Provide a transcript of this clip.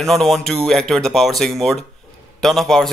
Do not want to activate the power saving mode. Turn off power saving.